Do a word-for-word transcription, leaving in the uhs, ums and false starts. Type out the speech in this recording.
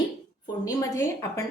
फोडणीमध्ये आपण.